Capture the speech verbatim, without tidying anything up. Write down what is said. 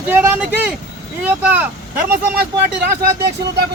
చేయడానికి ఈ యొక్క ధర్మ సమాజ్ పార్టీ రాష్ట్ర అధ్యక్షులు డాక్టర్.